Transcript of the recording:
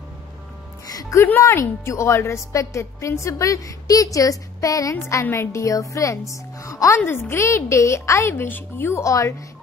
Good morning to all respected principal, teachers, parents and my dear friends. On this great day, I wish you all